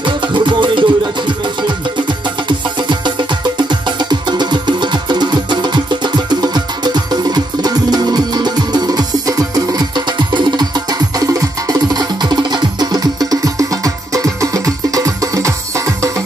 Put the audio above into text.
Қурбони доирачӣ мешем.